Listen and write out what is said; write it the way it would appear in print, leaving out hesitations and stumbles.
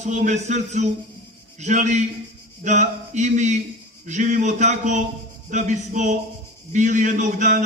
Svome srcu želi da i mi živimo tako da bismo bili jednog dana.